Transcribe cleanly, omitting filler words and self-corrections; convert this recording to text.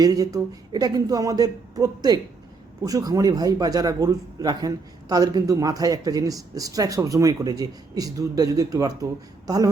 বেড়ে যেত। এটা কিন্তু আমাদের প্রত্যেক পশু খামারি ভাই বা যারা গরু রাখেন তাদের কিন্তু মাথায় একটা জিনিস স্ট্রাইক সব সময় করে যে ইস, দুধটা যদি একটু বাড়তো তাহলে।